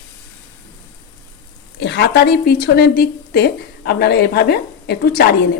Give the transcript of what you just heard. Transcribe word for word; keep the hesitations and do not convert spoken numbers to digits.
হাতারই পিছনের দিকতে আপনারা এভাবে একটু চাড়িয়ে নেবেন।